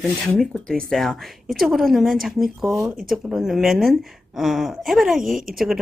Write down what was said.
장미꽃도 있어요. 이쪽으로 놓으면 장미꽃, 이쪽으로 놓으면은 해바라기, 이쪽으로.